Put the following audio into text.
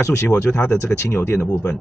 速熄火就是它的这个轻油电的部分。